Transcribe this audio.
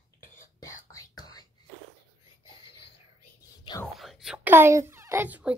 To the bell icon. Another video. So guys, that's what.